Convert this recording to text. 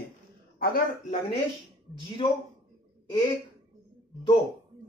अगर लग्नेश 0, 1, 2।